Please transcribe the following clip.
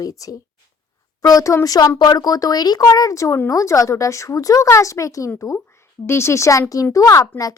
রয়েছে। প্রথম সম্পর্ক তৈরি করার জন্য যতটা সুযোগ আসবে কিন্তু ডিসিশান কিন্তু আপনাকে।